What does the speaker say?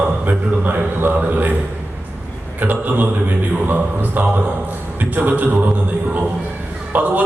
ബെഡിടുന്നായിട്ടുള്ള ആളുകളെ കിടത്തുന്നതിന് വേണ്ടിയുള്ള ഒരു സ്ഥാപനം പിച്ച വെച്ച് തുടങ്ങുന്നേ ഉള്ളൂ. അപ്പൊ അതുപോലെ.